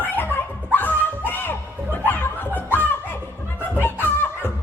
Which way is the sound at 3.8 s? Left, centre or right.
Left.